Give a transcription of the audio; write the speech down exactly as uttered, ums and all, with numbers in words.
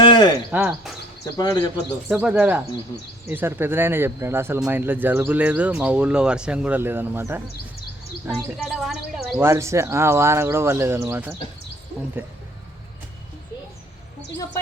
ఆ, చెప్పనంటే చెప్పొద్దు. చెప్పొద్దారా? ఈసారి పెద్దనైనా చెప్పినాడు. అసలు మా ఇంట్లో జలుబు లేదు, మా ఊళ్ళో వర్షం కూడా లేదనమాట. అంతే, వర్షం ఆ, వాన కూడా పడలేదనమాట. అంతే.